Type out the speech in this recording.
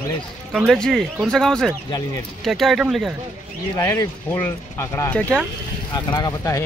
कमलेश जी, कौन से गांव से? जालीनेर। क्या क्या आइटम लेके आए? ये लाए रे फूल, आकड़ा। क्या क्या? आकड़ा का पत्ता है।